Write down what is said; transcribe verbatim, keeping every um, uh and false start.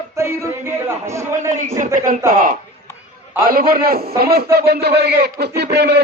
ಐದು ಕೆಜಿಗಳ ಹಸಿವನ್ನ ನೀಗಿಸಿರ್ತಕ್ಕಂತಹ ಅಲಗೂರಿನ ಸಮಸ್ತ ಬಂಧುಗಳಿಗೆ, ಕುಸ್ತಿ ಪ್ರೇಮಿಗಳಿಗೆ.